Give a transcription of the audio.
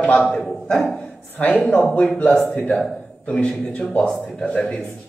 বাদ দেবো। হ্যাঁ, sign 90 plus theta তুমি শিখেছো cos theta, that is.